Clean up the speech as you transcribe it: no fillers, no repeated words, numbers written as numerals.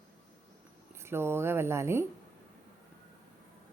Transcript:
స్లోగా వెళ్ళాలి.